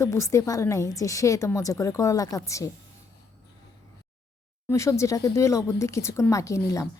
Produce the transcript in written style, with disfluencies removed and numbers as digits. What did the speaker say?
তো বুঝতে পারে নাই যে সে এত মজা করে করলা খাচ্ছে। আমি সবজিটাকে ধুয়ে লবণ দিয়ে কিছুক্ষণ মাখিয়ে নিলাম।